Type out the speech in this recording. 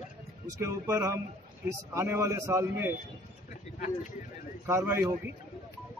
उसके ऊपर हम इस आने वाले साल में कार्रवाई होगी।